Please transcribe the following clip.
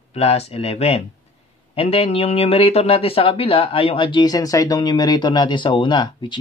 plus 11. And then, yung numerator natin sa kabila ay yung adjacent side ng numerator natin sa una, which